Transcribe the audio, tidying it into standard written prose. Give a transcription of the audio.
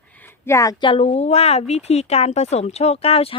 อยากจะรู้ว่าวิธีการผสมโชคเก้า